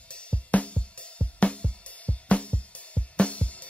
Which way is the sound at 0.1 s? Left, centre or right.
Left.